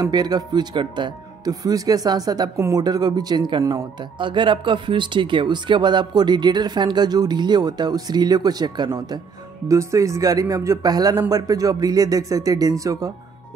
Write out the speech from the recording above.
Ampere का fuse करता है। तो फ्यूज़ के साथ साथ आपको मोटर को भी चेंज करना होता है। अगर आपका फ्यूज़ ठीक है उसके बाद आपको रेडिएटर फैन का जो रिले होता है उस रिले को चेक करना होता है। दोस्तों इस गाड़ी में आप जो पहला नंबर पे जो आप रिले देख सकते हैं डेंसो का,